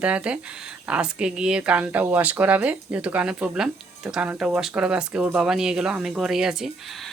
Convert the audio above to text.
আজকে গিয়ে কানটা ওয়াশ করাবে, যেহেতু কানে প্রবলেম, তো কানটা ওয়াশ করাবে। আজকে ওর বাবা নিয়ে গেলো, আমি ঘরেই আছি।